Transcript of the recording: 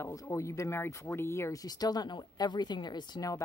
Or you've been married 40 years, you still don't know everything there is to know about.